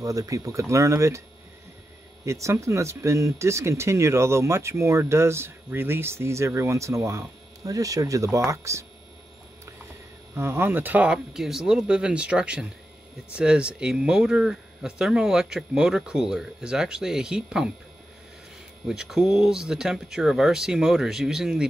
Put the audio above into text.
Other people could learn of it. It's something that's been discontinued, although Muchmore does release these every once in a while. I just showed you the box. On the top, it gives a little bit of instruction. It says a thermoelectric motor cooler is actually a heat pump which cools the temperature of RC motors using the